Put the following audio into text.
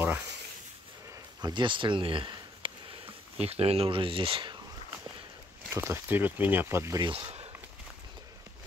А где остальные? Их, наверное, уже здесь кто-то вперед меня подбрил.